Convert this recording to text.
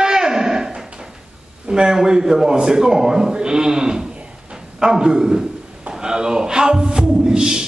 The man waved them on and said, go on. I'm good. My Lord. How foolish.